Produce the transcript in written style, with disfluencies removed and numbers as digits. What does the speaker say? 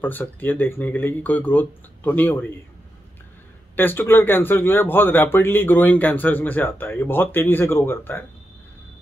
पड़ सकती है देखने के लिए कि कोई ग्रोथ तो नहीं हो रही है। टेस्टिकुलर कैंसर जो है बहुत rapidly growing cancer में से आता है, ये बहुत तेज़ी से ग्रो करता है।